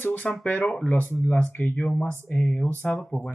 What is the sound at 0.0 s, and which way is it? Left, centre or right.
Speech, left.